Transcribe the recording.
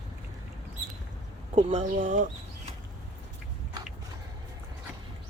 고마워.